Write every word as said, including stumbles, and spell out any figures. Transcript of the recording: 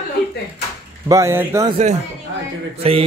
Vaya, entonces. Sí.